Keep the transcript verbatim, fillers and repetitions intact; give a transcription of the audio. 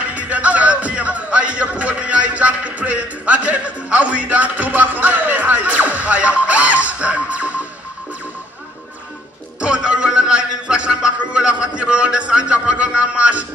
Me them can't tame. I hear pull me, I jack the plane. Again, I weed and tobacco make me high. I am them. Thunder roll and lightning flash and back roll off a table roll the sun drop a gun and mash.